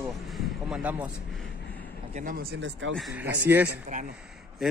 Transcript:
¿Cómo andamos? Aquí andamos haciendo scouting. Así es. Temprano.